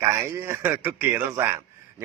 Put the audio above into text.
Cái cực kỳ đơn giản.